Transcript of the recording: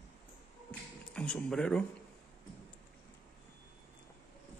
Un sombrero.